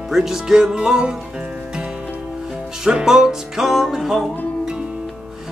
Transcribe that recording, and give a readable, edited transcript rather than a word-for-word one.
Bridge is getting lower, the shrimp boat's coming home.